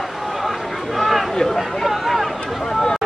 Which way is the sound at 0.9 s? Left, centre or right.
Centre.